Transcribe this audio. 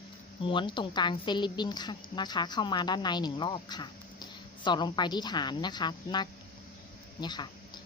ม้วนตรงกลางเส้นริบบิ้นค่ะนะคะ เข้ามาด้านในหนึ่งรอบค่ะ สอดลงไปที่ฐานนะคะหน้า เนี่ยค่ะ